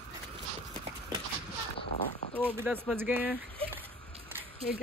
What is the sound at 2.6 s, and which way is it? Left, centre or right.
Speech, centre.